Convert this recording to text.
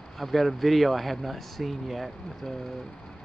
I've got a video I have not seen yet with a